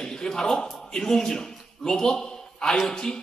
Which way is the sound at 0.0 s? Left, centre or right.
Centre.